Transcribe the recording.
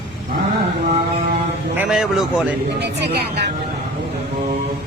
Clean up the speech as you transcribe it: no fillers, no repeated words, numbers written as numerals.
နာမည်ဘယ်လိုခေါ်လဲ။ နာမည်ချစ်ကန်က။